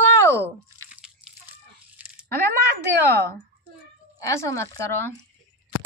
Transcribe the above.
हमें मार दियो, ऐसो मत करो।